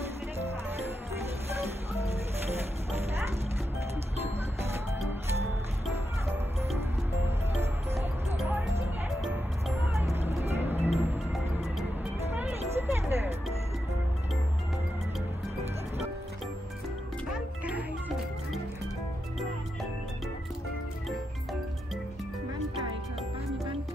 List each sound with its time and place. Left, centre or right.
7.9 s music: centre
12.4 s a sound: centre
17.3 s music: centre